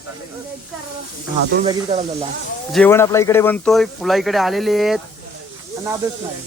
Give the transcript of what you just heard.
हा, दोन बॅगेज काढायला झाला. जेवण आपला इकडे बनतोय, फुला इकडे आलेले आहेत आणि नादच नाही.